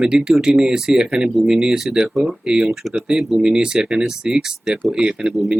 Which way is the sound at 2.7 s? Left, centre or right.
Centre.